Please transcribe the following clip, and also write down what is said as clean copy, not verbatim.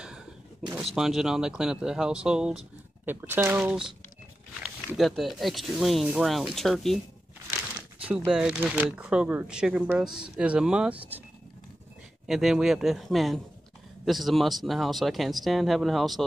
You know, sponge and all that, clean up the households. Paper towels. We got the extra lean ground turkey. 2 bags of the Kroger chicken breast is a must. And then we have the, man, this is a must in the house. So I can't stand having a household.